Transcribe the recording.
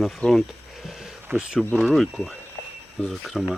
На фронт ось цю буржуйку, зокрема.